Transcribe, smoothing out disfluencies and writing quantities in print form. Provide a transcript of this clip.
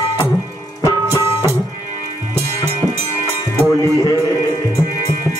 बोली है।